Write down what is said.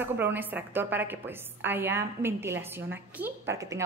A comprar un extractor para que pues haya ventilación aquí, para que tenga